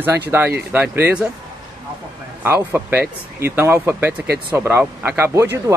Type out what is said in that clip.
Da empresa Alfa Pets. Então, Alfa Pets aqui é de Sobral, acabou de doar.